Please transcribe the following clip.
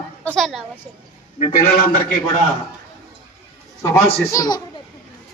మీ పిల్లలందరికీ కూడా శుభాశీస్సులు.